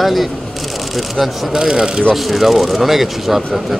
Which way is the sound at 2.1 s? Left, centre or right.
Centre.